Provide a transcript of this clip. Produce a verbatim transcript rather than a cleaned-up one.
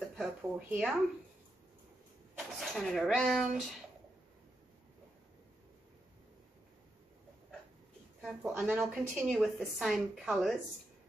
The purple here. Just turn it around. Purple, and then I'll continue with the same colors.